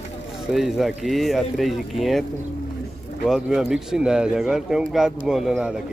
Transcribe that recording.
6 aqui a 3.500. Igual do meu amigo Sinésio. Agora tem um gado bom danado aqui.